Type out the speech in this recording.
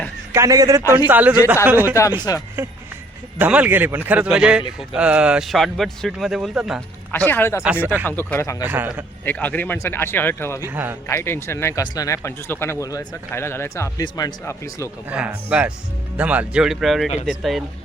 काय नाही काहीतरी तोंड चालूच होतं. जे चालू होतं आमचं. धमाल गेली पण खरंच. म्हणजे खूप धमाल केली, खूप. Short but sweet मध्ये बोलतात ना. अशी हळद असावी, मी तर सांगतो, खरं सांगायचं तर एक आगरी माणसाने अशी हळद ठेवावी. काही टेन्शन नाही, कसलं नाही. 25 लोकांना बोलवायचं, खायला घालायचं, आपलीच माणसं, आपलीच लोक. बस, धमाल. जेवढी प्रायोरिटी देता येईल.